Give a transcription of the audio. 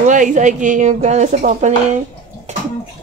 Why, sa yung gana sa papa niya.